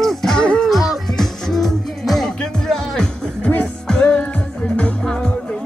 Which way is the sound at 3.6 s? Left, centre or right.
Left.